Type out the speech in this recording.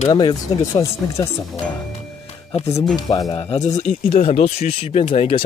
那个算是那个叫什么啊？它不是木板啊，它就是一堆很多须须变成一个。